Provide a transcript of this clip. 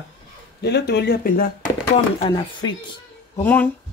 Lelo tolia mpenza comme en Afrique, omoni.